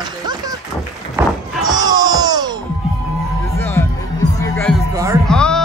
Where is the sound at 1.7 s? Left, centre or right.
Centre.